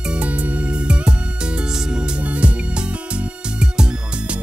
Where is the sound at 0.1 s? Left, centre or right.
Right.